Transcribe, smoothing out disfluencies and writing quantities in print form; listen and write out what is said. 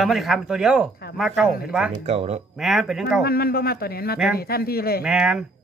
มันสิข้ามตัวเดียว มาเก้า เห็นปะ มีเก้าเนาะ แม่น เป็น 19 มันบ่มาตัวนี้ มันมาตัวนี้ทันทีเลย แม่น